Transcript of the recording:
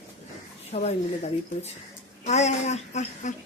সবাই মিলে দাঁড়িয়ে পড়েছে। আয় আয় আয় আয় আয়।